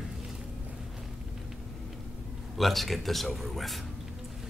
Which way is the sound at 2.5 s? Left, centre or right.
Centre.